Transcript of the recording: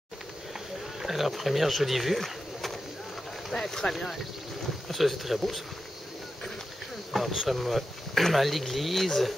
Alors, première jolie vue. Ben, première. Ah, ça, c'est très beau, ça. Alors, nous sommes à l'église.